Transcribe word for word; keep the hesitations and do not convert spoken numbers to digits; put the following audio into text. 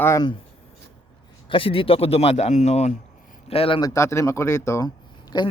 Kasi dito ako dumadaan noon. Kaya lang nagtatanim ako rito. Kaya.